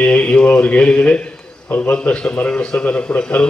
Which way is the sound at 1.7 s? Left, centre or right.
Left.